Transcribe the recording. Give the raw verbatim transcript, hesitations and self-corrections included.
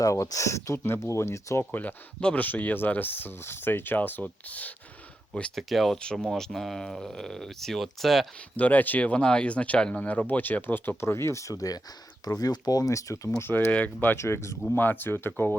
От тут не було ні цоколя. Добре, що є зараз в цей час от ось таке, от, що можна. е, Ці от це, до речі, вона изначально не робоча, я просто провів сюди, провів повністю, тому що я як бачу, як з гумацію такого.